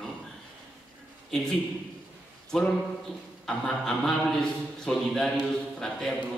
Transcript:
¿No? En fin, fueron amables, solidarios, fraternos.